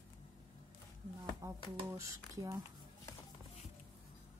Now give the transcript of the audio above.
На обложке.